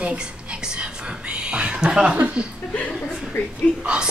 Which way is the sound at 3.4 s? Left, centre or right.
Left.